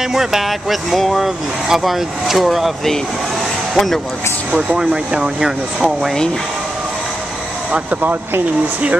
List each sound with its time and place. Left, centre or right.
0.0 s speech: centre
4.5 s speech: centre
7.7 s speech: right